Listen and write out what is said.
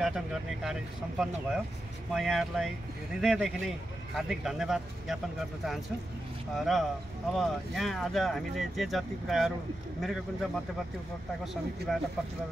उद्घाटन गर्ने कार्य सम्पन्न भयो। म यहाँहरूलाई हृदयदेखि नै हार्दिक धन्यवाद ज्ञापन गर्न चाहन्छु। र अब यहाँ आज हामीले जे जति कुराहरू मृगकुञ्ज मध्यवर्ती उपभोक्ताको समितिबाट प्रतिबद्ध।